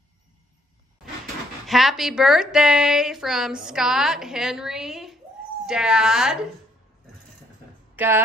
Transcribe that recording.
Happy birthday from Scott, Henry, Dad, Gus.